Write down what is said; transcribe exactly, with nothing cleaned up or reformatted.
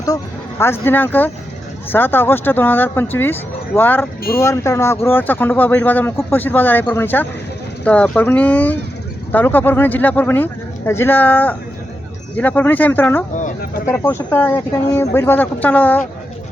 तो आज दिनांक सात ऑगस्ट दोन हजार पंचवीस, वार गुरुवार. मित्रांनो, हा गुरुवारचा खंडोबा बैल बाजार म्हणून खूप प्रसिद्ध बाजार आहे परभणीचा. तर परभणी तालुका, परभणी जिल्हा, परभणी जिल्हा जिल्हा परभणीचा आहे मित्रांनो. तर पाहू शकता, या ठिकाणी बैल बाजार खूप चांगला.